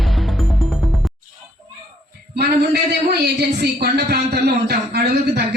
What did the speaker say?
మనం ఉండేదేమో ఏజెన్సీ కొండ ప్రాంతాల్లో ఉంటాం, అడవులకు దగ్గర.